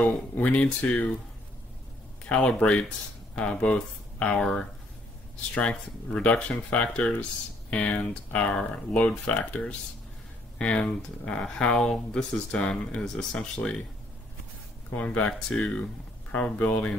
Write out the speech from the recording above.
We need to calibrate both our strength reduction factors and our load factors. And how this is done is essentially going back to probability.